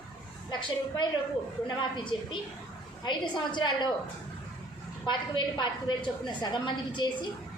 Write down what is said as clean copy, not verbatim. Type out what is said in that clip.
1,00,000 రూపాయలకు రుణమాఫీ చెప్పి 5 సంవత్సరాల్లో 25,000 25,000 చొప్పున సగం మందికి చేసి.